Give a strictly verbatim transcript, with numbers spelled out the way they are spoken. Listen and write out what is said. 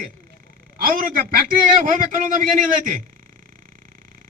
ಅವರು ಫ್ಯಾಕ್ಟ್ರಿಗೆ ಹೋಗ್ಬೇಕನ್ನೋದು ನಮಗೇನು ಇದೈತಿ.